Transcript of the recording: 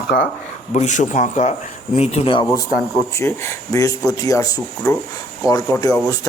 ফাঁকা, বৃষ ফাঁকা, মিথুনে অবস্থান করছে বৃহস্পতি আর শুক্র কর্কটে অবস্থান।